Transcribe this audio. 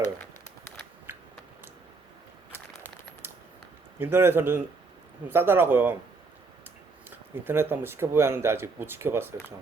인터넷에서는 좀 싸더라고요. 인터넷 한번 시켜봐야 하는데 아직 못 시켜봤어요. 저.